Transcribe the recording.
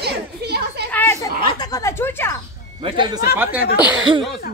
Sí, José. Desempate con la chucha. No es que el desempate entre ustedes dos.